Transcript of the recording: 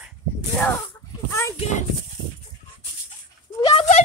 No, I'm good. We are.